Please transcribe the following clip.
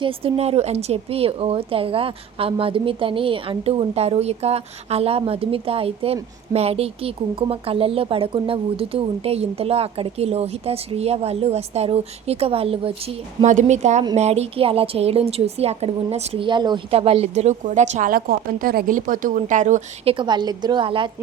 చేస్తున్నారు అని చెప్పి ఓ తెగ మధుమితని అంటూ ఉంటారు. ఇక అలా మధుమిత అయితే మ్యాడీకి కుంకుమ కళ్ళల్లో పడకుండా ఊదుతూ ఉంటే ఇంతలో అక్కడికి లోహిత, శ్రీయ వాళ్ళు వస్తారు. ఇక వాళ్ళు వచ్చి మధుమిత మ్యాడీకి అలా చేయడం చూసి అక్కడ ఉన్న శ్రీయ, లోహిత వాళ్ళిద్దరూ కూడా చాలా కోపంతో రగిలిపోతూ ఉంటారు. ఇక వాళ్ళిద్దరూ అలా.